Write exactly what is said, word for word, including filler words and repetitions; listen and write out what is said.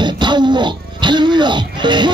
Tauo. Haleluya.